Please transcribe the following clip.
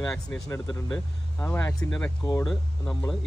Vaccination എടുത്തിട്ടുണ്ട്. ആ വാക്സിൻ്റെ record നമ്മൾ